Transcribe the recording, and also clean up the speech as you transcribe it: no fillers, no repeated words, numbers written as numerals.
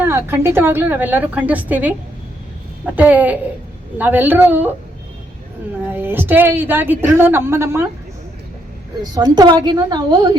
ಖಂಡಿತವಾಗ್ಲೂ ನಾವೆಲ್ಲರೂ ಖಂಡಿಸ್ತೀವಿ. ಮತ್ತು ನಾವೆಲ್ಲರೂ ಎಷ್ಟೇ ಇದಾಗಿದ್ರೂ ನಮ್ಮ ನಮ್ಮ ಸ್ವಂತವಾಗಿಯೂ ನಾವು.